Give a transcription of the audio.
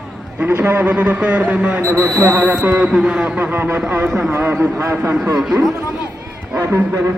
যিনি সভাপতিত্ব করবেন মান্যবর সভাপতি জনাব মোহাম্মদ আহসান হাবিব হাসান ফকির। অফিস।